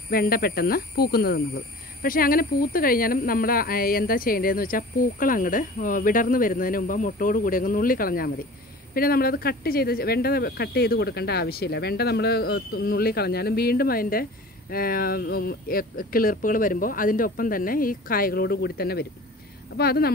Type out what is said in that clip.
വെണ്ട പെട്ടെന്ന് പൂക്കുന്നതെന്നുള്ളത്. പക്ഷേ അങ്ങനെ പൂത്ത് കഴിഞ്ഞാലും നമ്മൾ എന്താ ചെയ്യേണ്ടതെന്ന് വെച്ചാൽ പൂക്കൾ അങ്ങോട്ട് വിടർന്ന് വരുന്നതിന് മുമ്പ് മുട്ടോട് കൂടി അങ്ങ് നുള്ളി കളഞ്ഞാൽ മതി. പിന്നെ നമ്മളത് കട്ട് ചെയ്ത് വെണ്ട കട്ട് ചെയ്ത് കൊടുക്കേണ്ട ആവശ്യമില്ല. വെണ്ട നമ്മൾ നുള്ളി കളഞ്ഞാലും വീണ്ടും അതിന്റെ കിളിർപ്പുകൾ വരുമ്പോൾ അതിന്റെ ഒപ്പം തന്നെ ഈ കായകളോട് കൂടി തന്നെ വരും. അപ്പോൾ അത്.